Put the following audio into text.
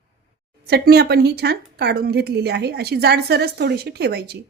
चटणी आपण ही छान काढून घेतलेली आहे. अशी जाडसरच थोडीशी ठेवायची.